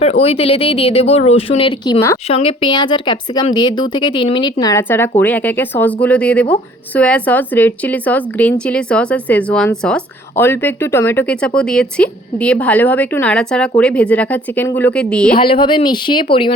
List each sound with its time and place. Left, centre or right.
0.0 s a woman's voice: left; by 15.3 s centre
15.4 s speech: left